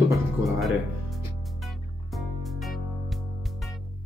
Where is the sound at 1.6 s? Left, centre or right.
Centre.